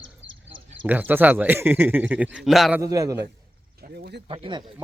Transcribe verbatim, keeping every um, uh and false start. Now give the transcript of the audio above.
घरचा साज आहे, नाराजच व्याज नाही.